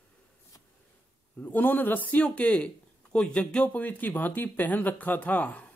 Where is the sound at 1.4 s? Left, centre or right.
Left.